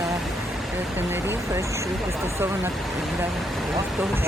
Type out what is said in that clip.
Тенеріфе, що пристосована для того,